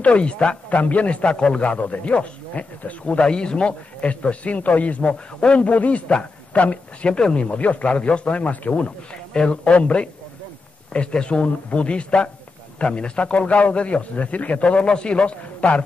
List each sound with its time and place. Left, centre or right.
0.0 s a man's voice: left
3.2 s a man's voice: left
9.3 s a man's voice: left